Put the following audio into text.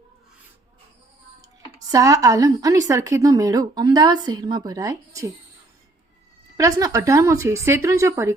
શાહ આલમ અને સરખેજનો મેળો અમદાવાદ શહેરમાં ભરાય છે. પ્રશ્ન 18મો છે, શેત્રુંજય.